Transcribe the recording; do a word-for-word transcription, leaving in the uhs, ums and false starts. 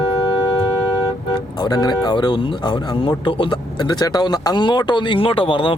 അവനങ്ങനെ അവരെ ഒന്ന് അവൻ അങ്ങോട്ടോ ഒന്ന്, എന്റെ ചേട്ടാ, ഒന്ന് അങ്ങോട്ടോ ഒന്ന് ഇങ്ങോട്ടോ മറന്നു.